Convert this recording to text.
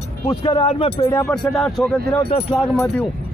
पुष्कर आज मैं पेड़िया पर चढ़ा सोगन दे रहा हूँ, 10 लाख मैं दूँ।